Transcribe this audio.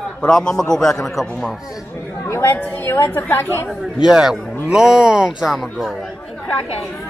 But I'm gonna go back in a couple months. You went to Kraken? Yeah, long time ago. In Kraken.